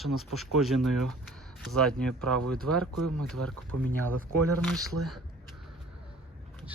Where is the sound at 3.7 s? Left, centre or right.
Right.